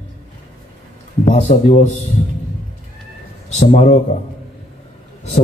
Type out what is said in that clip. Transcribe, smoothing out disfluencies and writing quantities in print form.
भाषा दिवस समारोहका।